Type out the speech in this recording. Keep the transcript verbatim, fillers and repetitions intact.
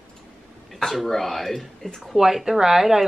It's a ride. It's quite the ride. I